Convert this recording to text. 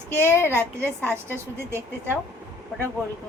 আজকে রাত্রে সাজটা শুধু দেখতে চাও, ওটা গৌরী।